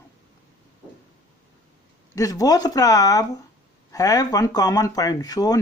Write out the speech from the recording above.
This both probe have one common point shown.